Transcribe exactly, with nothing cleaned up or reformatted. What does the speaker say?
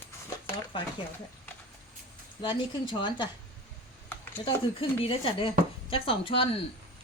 ซอสฝาเขียวด้วย แล้วนี่ครึ่งช้อนจ้ะ ไม่ต้องถือครึ่งดีแล้วจ้ะเด้อจักสองช้อน